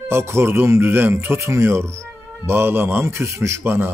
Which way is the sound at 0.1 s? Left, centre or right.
Right.